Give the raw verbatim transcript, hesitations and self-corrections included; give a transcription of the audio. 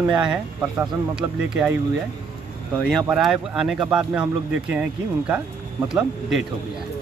में आए हैं, प्रशासन मतलब लेके आई हुई है। तो यहाँ पर आए, आने के बाद में हम लोग देखे हैं कि उनका मतलब डेथ हो गया है।